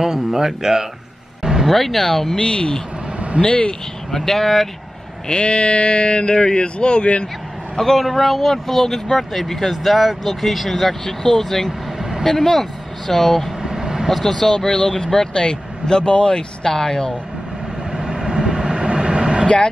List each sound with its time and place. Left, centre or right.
0.0 s speech: centre
1.4 s vehicle: centre
1.7 s speech: centre
2.3 s speech: left
4.1 s speech: centre
5.3 s speech: left
7.7 s a man's voice: centre
13.6 s vehicle: right
14.2 s speech: centre
17.9 s vehicle: right
19.4 s speech: left